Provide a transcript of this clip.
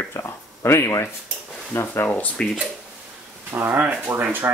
But anyway, enough of that little speech. Alright, we're going to try